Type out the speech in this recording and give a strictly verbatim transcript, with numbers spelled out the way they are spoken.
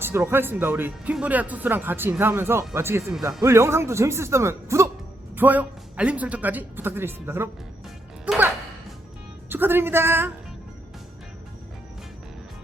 마치도록 하겠습니다. 우리 핌브리아투스랑 같이 인사하면서 마치겠습니다. 오늘 영상도 재밌으셨다면 구독, 좋아요, 알림 설정까지 부탁드리겠습니다. 그럼 뚱바 축하드립니다.